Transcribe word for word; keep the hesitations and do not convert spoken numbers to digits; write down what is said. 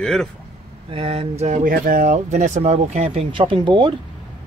Beautiful. And uh, we have our Vanessa Mobile Camping chopping board.